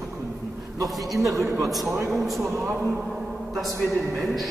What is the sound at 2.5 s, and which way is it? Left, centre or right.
Speech, right.